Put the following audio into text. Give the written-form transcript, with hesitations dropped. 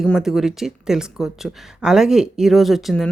దిగుమతి గురించి తెలుసుకోవచ్చు. అలాగే ఈరోజు వచ్చింది.